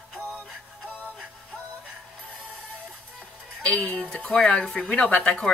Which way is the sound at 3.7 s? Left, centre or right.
Left.